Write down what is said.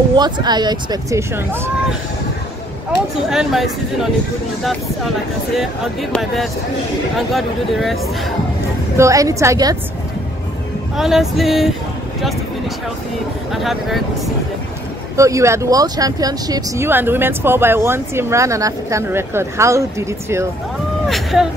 What are your expectations? I want to end my season on a good note. That's all I can say. I'll give my best and God will do the rest. So any targets? Honestly, just to finish healthy and have a very good season. So you were at the World Championships, you and the women's 4x1 team ran an African record. How did it feel?